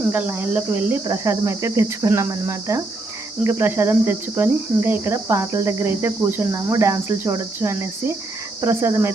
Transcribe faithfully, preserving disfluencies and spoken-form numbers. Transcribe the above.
ఇంకా లైన్లోకి వెళ్ళి ప్రసాదం అయితే తెచ్చుకున్నాం అనమాట. ఇంకా ప్రసాదం తెచ్చుకొని ఇంకా ఇక్కడ పాటల దగ్గర అయితే కూర్చున్నాము, డాన్సులు చూడొచ్చు అనేసి ప్రసాదం అయితే.